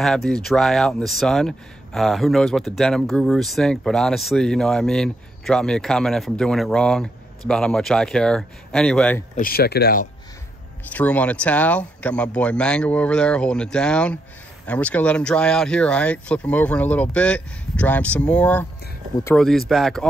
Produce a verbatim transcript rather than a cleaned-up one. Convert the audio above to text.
Have these dry out in the sun. Uh, who knows what the denim gurus think, but honestly, you know what I mean? Drop me a comment if I'm doing it wrong. It's about how much I care. Anyway, let's check it out. Threw them on a towel. Got my boy Mango over there holding it down. And we're just gonna let them dry out here, all right? Flip them over in a little bit, dry them some more. We'll throw these back on.